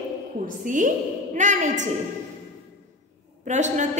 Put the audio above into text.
ખુરશી નાની છે. પ્રશ્ન.